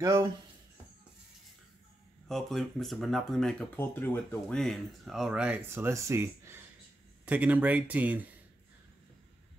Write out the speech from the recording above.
Go. Hopefully, Mr. Monopoly Man can pull through with the win. All right, so let's see. Ticket number 18.